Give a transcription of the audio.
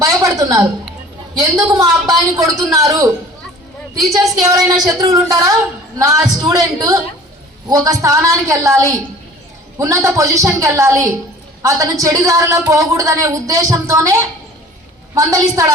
భయపడుతున్నారు. ఎందుకు మా అబ్బాయిని కొడుతున్నారు? టీచర్స్కి ఎవరైనా శత్రువులు ఉంటారా? నా స్టూడెంట్ ఒక స్థానానికి వెళ్ళాలి, ఉన్నత పొజిషన్కి వెళ్ళాలి, అతను చెడుదారిలో పోకూడదనే ఉద్దేశంతోనే మందలిస్తాడు.